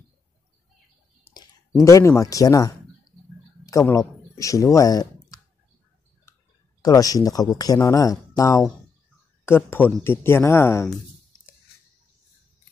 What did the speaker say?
Ntev nws mam khiav na. Koj los siv lub, koj los siv ntawm qhov kuv qhia no na, tau kawj phom tiag tiag na.